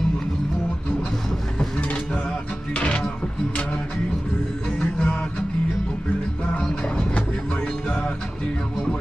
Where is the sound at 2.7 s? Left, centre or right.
Left.